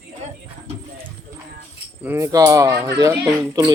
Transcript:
นี่ก็เหลือตะลุย